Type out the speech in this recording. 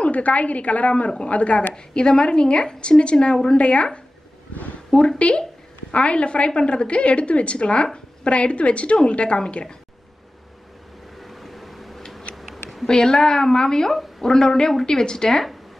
உங்களுக்கு காய்கறி கலராமல் இருக்கும். அதுக்காக இதை மாதிரி நீங்கள் சின்ன சின்ன உருண்டையாக உருட்டி ஆயிலில் ஃப்ரை பண்ணுறதுக்கு எடுத்து வச்சுக்கலாம். இப்போ நான் எடுத்து வச்சுட்டு உங்கள்கிட்ட காமிக்கிறேன். இப்போ எல்லா மாவையும் உருண்டை உருண்டையாக உருட்டி வச்சுட்டேன்.